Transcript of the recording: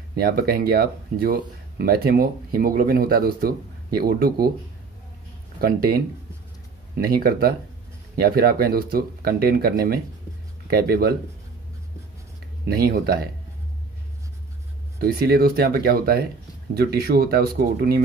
यहाँ पर कहेंगे आप जो मैथेमो हीमोग्लोबिन होता है दोस्तों ये O2 को कंटेन नहीं करता, या फिर आप कहें दोस्तों कंटेन करने में कैपेबल नहीं होता है। तो इसीलिए दोस्तों यहाँ पर क्या होता है, जो टिश्यू होता है उसको O2 नहीं।